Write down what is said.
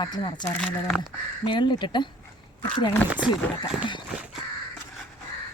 ചാക്കിൽ നിറച്ചായിരുന്നല്ലോ, അതുകൊണ്ട് മേളിലിട്ടിട്ട് ഇത്തിരി അങ്ങ് മിക്സ് ചെയ്ത് കൊടുക്കാം.